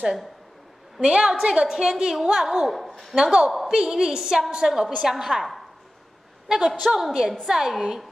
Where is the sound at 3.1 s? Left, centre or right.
Centre.